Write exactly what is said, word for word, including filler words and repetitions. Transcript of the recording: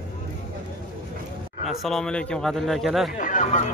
Assalomu alaykum, qadrli akalar.